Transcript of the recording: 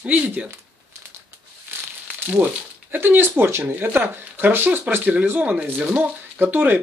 Видите? Вот. Это не испорченный, это хорошо простерилизованное зерно, которое